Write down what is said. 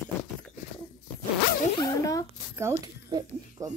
Hey, Moondog, go.